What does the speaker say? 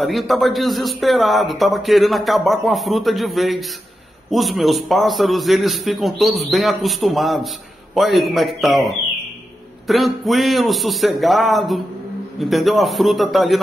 Estava desesperado, estava querendo acabar com a fruta de vez. Os meus pássaros, eles ficam todos bem acostumados. Olha aí como é que tá, ó. Tranquilo, sossegado, entendeu? A fruta tá ali.